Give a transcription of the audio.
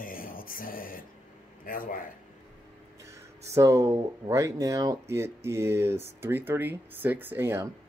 So right now it is 3:36 a.m.